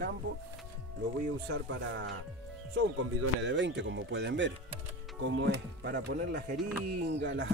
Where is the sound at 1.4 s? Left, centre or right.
Right.